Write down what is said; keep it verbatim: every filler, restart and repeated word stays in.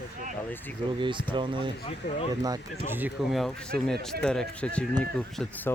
Z drugiej strony jednak Zdzichu miał w sumie czterech przeciwników przed sobą.